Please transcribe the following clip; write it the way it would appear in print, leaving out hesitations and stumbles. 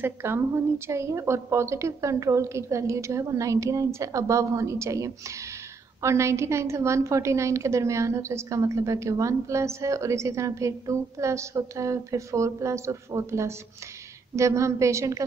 से कम होनी चाहिए और पॉजिटिव कंट्रोल की वैल्यू जो है वो 99 से अबव होनी चाहिए। और 99 से 149 के दरमियान हो तो इसका मतलब है कि 1+ है। और इसी तरह फिर 2+ होता है, फिर 4+ और 4+। जब हम पेशेंट का